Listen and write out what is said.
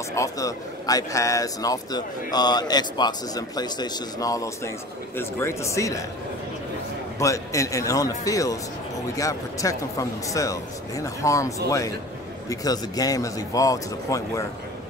Off the iPads and off the Xboxes and PlayStations and all those things. It's great to see that. But and on the fields, but we got to protect them from themselves. They're in harm's way because the game has evolved to the point where